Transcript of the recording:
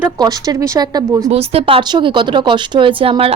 কষ্টের বিষয় একটা, বুঝতে পারছো কি কতটা কষ্ট হয়েছে আমার।